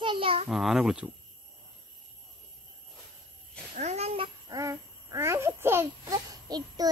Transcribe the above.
ആന കുളിച്ചു. ആന ചെരുപ്പ് ഇട്ടു.